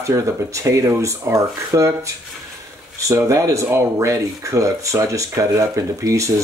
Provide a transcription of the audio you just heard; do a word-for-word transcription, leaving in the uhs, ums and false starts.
After the potatoes are cooked. So that is already cooked, so I just cut it up into pieces.